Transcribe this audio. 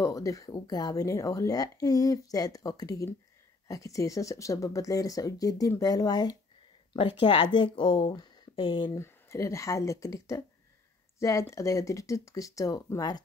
Dabka u gaabinin oo laciif zaaid oo ka dhigin, hakasiisas usoo babadleynaysa ujeedin beel waaye. Marka adeeg oo dhexdhexaad le ka dhigta, zaaid adeeg dirtid kasto maarata.